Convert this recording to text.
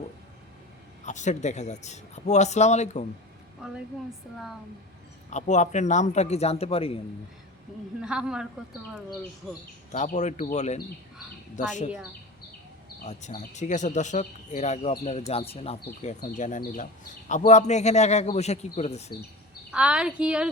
Upset দেখা যাচ্ছে। আপু আসসালামু আলাইকুম। ওয়ালাইকুম আসসালাম। আপু আপনার নামটা কি জানতে পারি আমি? না, আমার কতবার বলবো? তারপর একটু বলেন দর্শক। ফারিয়া। আচ্ছা ঠিক আছে দর্শক, এর আগেও আপনারা জানছেন, আপুকে এখন জানা নিলাম। আপু আপনি এখানে একা একা বসে কি করতেছেন? আর কি আর।